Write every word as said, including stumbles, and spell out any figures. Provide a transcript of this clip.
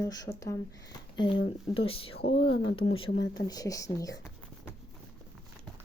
Що там е, досі холодно, тому що в мене там ще сніг.